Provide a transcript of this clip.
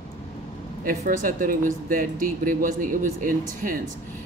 At first I thought it was that deep, but it wasn't. It was intense.